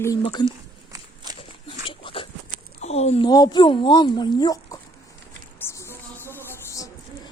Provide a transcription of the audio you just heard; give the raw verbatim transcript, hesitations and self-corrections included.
Bakın. Bak, ne yapacak bak. Aa, ne yapıyorsun lan manyak?